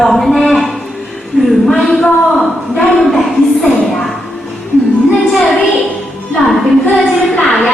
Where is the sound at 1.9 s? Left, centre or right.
Centre.